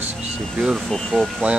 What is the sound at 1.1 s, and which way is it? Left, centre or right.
Speech, centre.